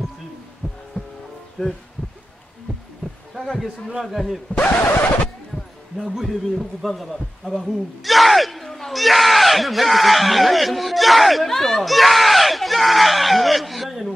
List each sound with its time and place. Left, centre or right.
1.0 s music: left
1.6 s a man's voice: centre
3.0 s a sound: left
3.3 s a man's voice: centre
4.6 s speech: left
6.8 s a man's voice: centre